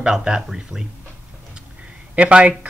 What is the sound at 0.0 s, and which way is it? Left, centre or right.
Speech, centre.